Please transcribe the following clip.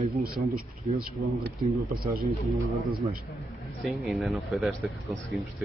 Evolução dos portugueses que vão repetindo a passagem aqui em Oliveira de Azeméis. Sim, ainda não foi desta que conseguimos ter.